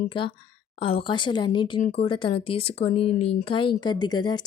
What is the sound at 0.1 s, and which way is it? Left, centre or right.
A woman's voice, left.